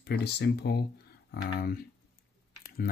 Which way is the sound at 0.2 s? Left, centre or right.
Left.